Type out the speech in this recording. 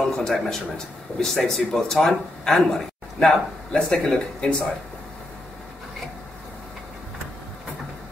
Non-contact measurement, which saves you both time and money. Now, let's take a look inside.